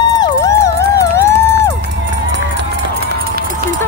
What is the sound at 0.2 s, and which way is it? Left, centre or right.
Music, centre.